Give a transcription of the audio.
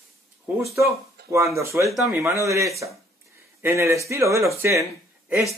Justo cuando suelta mi mano derecha. En el estilo de los Chen, es